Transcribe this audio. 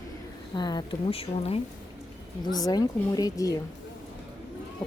Тому що вони в вузенькому ряді.